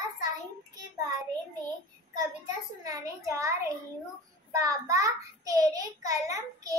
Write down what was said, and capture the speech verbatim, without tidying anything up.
साहिब के बारे में कविता सुनाने जा रही हूँ। बाबा तेरे कलम के।